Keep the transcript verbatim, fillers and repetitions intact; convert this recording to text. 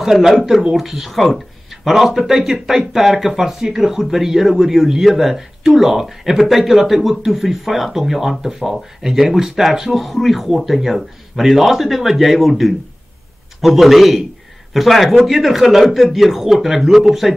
Gelouter word soos goud. Maar daar's partykeer tydperke van sekere goed wat die Here oor jou lewe toelaat en partykeer laat hy ook toe vir die vyand om jou aan te val en jy moet sterk, so groei God in jou. Maar die laaste ding wat jy wil doen of wil hê, verstaan, ek word eerder gelouter deur God en ek loop op sy.